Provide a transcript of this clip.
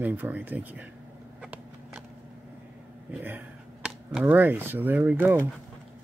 Name for me, thank you. Yeah. All right, so there we go.